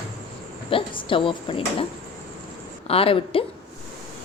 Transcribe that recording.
இப்போ stove off பண்ணிடலாம். ஆற விட்டு.